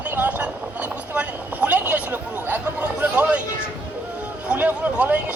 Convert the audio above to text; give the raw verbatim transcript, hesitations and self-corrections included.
মানুষটা মানে বুঝতে পারলেন, ফুলে গিয়েছিল পুরো, একদম পুরো ফুলে ঢোল হয়ে গিয়েছিল, ফুলে পুরো ঢোল হয়ে গিয়েছিল।